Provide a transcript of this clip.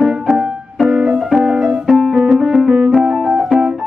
(no speech)